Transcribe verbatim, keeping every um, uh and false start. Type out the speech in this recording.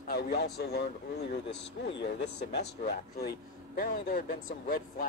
Uh, we also learned earlier this school year, this semester actually, apparently there had been some red flags.